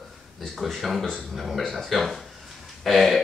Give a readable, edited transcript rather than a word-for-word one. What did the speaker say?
Discussion, pues es una conversación.